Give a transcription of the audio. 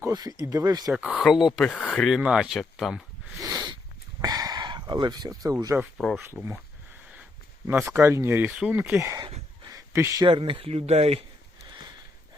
Кофе і дивився, як холопи хріначать там. Але все це вже в прошлому. Наскальні рисунки пещерних людей.